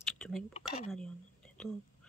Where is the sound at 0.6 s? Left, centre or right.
Centre.